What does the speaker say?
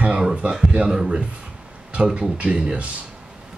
Power of that piano riff. Total genius.